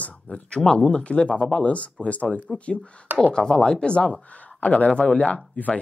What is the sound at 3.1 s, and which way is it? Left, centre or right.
Speech, centre.